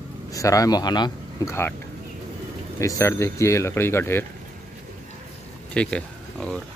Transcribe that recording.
सराय मोहाना घाट। इस साइड देखिए लकड़ी का ढेर, ठीक है। और।